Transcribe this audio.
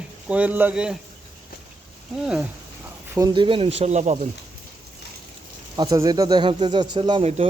কোয়েল লাগে, হ্যাঁ, ফোন দিবেন, ইনশাল্লাহ পাবেন। আচ্ছা, যেটা দেখাতে চাচ্ছিলাম এটা।